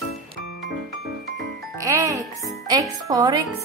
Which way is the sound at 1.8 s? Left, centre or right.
Centre.